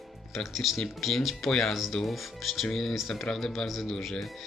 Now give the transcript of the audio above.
Praktycznie 5 pojazdów, przy czym jeden jest naprawdę bardzo duży.